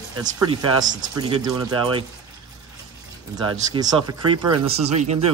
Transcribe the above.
It's pretty fast. It's pretty good doing it that way. And just get yourself a creeper, and this is what you can do.